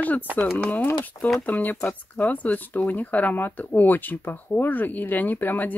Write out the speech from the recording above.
Кажется, но что-то мне подсказывает, что у них ароматы очень похожи, или они прям один.